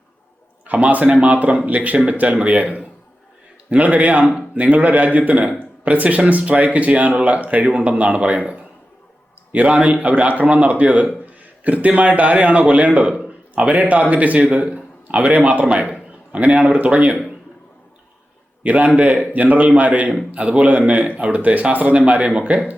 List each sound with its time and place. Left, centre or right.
0.7 s a man's voice: right
18.6 s a man's voice: right